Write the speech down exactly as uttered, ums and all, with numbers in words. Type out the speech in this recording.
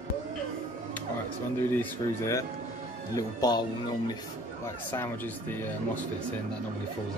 Alright, so undo these screws here. A little bar will normally like sandwiches the uh, MOSFETs in, that normally falls